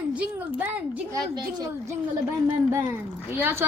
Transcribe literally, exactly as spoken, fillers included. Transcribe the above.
Jingle ben, jingle jingle jingle ben ben ben. Ya.